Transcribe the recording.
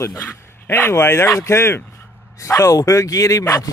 Anyway, there's a coon. So we'll get him and